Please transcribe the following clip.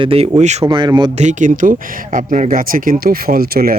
দেই, ওই সময়ের মধ্যেই কিন্তু আপনার গাছে কিন্তু ফল চলে।